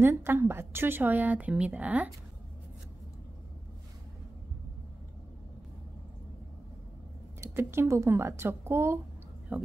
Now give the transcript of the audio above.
딱 맞추셔야 됩니다. 자, 뜯긴 부분 맞췄고 여기.